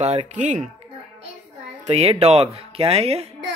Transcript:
Barking. तो ये dog क्या है ये?